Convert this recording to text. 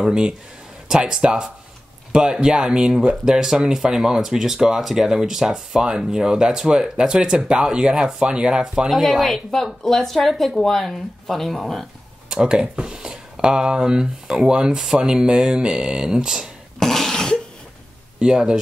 Over me type stuff. But yeah, I mean, there's so many funny moments. We just go out together and we just have fun. You know, that's what it's about. You gotta have fun. You gotta have fun in your life. Okay, wait, but let's try to pick one funny moment. Okay. One funny moment. Yeah, there's